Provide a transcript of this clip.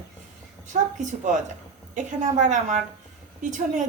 সব কিছু পাওয়া যায়। এখানে আবার আমার পিছনে।